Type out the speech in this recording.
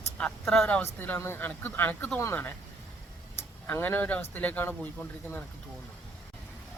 അത്ര ഒരു അവസ്ഥയിലാണ് എനക്ക് തോന്നുന്നതാണേ. അങ്ങനെ ഒരു അവസ്ഥയിലേക്കാണ് പോയിക്കൊണ്ടിരിക്കുന്നത് എനിക്ക് തോന്നുന്നത്.